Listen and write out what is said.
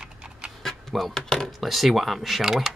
Well, let's see what happens, shall we?